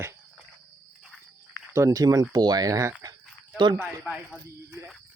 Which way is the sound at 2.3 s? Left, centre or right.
Right.